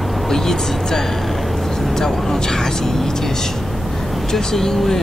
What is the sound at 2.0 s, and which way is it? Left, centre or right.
Speech, centre.